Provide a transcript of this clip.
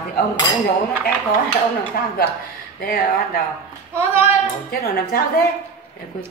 Thì ông bảo ôi dồi, nó cháy có ông làm sao được. Thế là bắt đầu Thôi thôi. Bảo chết rồi làm sao thế? Thế cuối.